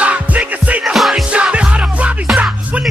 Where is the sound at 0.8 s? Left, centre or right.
Centre.